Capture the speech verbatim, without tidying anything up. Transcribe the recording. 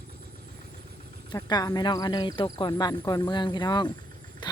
ตะกะแม่น้องอเนยตกก่อนบ้านก่อนเมืองพี่น้อง